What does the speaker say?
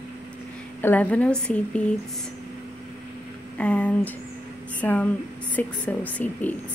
11-0 seed beads, and some 6-0 seed beads.